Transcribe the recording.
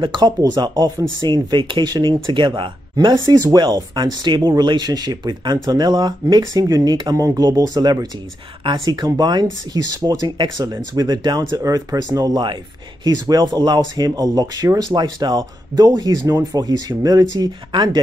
The couples are often seen vacationing together. Messi's wealth and stable relationship with Antonela makes him unique among global celebrities as he combines his sporting excellence with a down-to-earth personal life. His wealth allows him a luxurious lifestyle, though he's known for his humility and